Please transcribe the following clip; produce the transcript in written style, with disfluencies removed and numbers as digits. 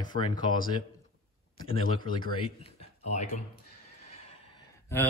Friend calls it, and they look really great. I like them.